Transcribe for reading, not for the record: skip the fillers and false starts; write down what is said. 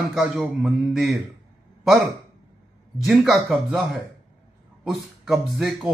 का जो मंदिर पर जिनका कब्जा है, उस कब्जे को।